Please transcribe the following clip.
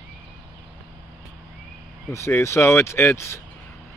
Let's see. So it's.